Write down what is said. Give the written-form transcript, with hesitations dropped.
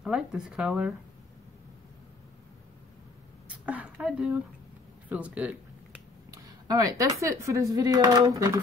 I like this color. I do. It feels good. All right, that's it for this video. Thank you.